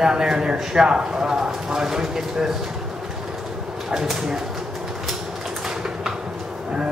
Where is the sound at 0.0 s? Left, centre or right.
Centre.